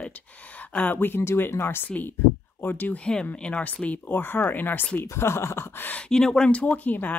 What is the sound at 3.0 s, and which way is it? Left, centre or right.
Speech, centre.